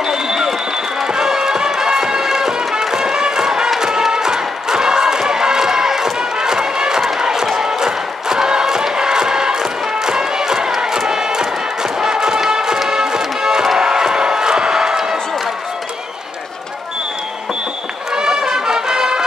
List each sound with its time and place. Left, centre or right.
0.0 s a sound: centre
1.0 s music: right
3.8 s crowd: right
7.2 s music: centre
7.6 s crowd: centre
10.8 s music: centre
18.1 s music: right